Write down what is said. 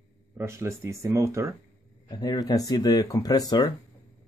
Brushless DC motor. And here you can see the compressor.